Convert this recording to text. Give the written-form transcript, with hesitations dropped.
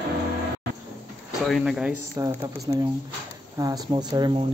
So ayun na guys, tapos na yung small ceremony.